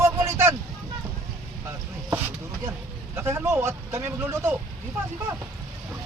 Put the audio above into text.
Huwag malitan. Ay, durog yan. Lakihan mo at kami magluluto. Sige pa, sige pa.